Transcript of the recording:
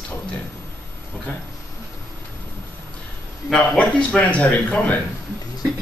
Top 10. Okay? Now, what these brands have in common